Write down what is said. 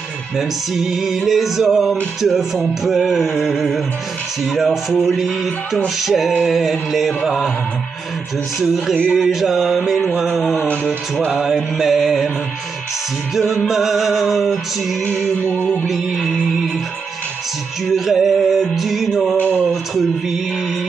Même si les hommes te font peur, si leur folie t'enchaîne les bras, je ne serai jamais loin de toi. Et même si demain tu m'oublies, si tu rêves d'une autre vie.